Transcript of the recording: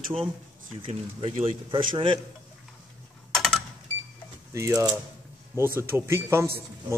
To them, so you can regulate the pressure in it. The most of the Topeak pumps,